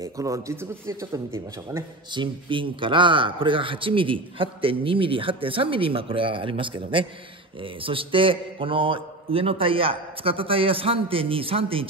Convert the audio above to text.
この実物でちょっと見てみましょうかね。新品から、これが8ミリ、8.2ミリ、8.3ミリ、今これはありますけどね。そして、この上のタイヤ、使ったタイヤ3.2、3.1。